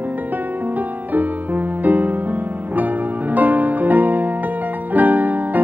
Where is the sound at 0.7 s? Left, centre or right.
Right.